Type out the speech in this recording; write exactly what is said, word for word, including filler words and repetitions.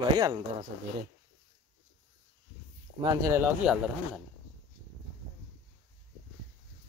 भइहाल्दो रहेछ, धेरै मान्छेले लगिहाल्दो रहेछ नि त।